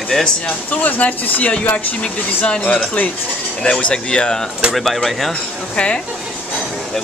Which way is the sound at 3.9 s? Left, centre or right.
Left.